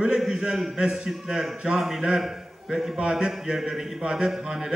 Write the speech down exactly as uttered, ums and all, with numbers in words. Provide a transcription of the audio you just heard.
Böyle güzel mescitler, camiler ve ibadet yerleri, ibadethaneler.